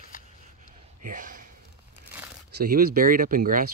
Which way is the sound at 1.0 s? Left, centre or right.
Right.